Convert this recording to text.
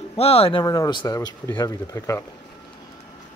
Wow, I never noticed that. It was pretty heavy to pick up.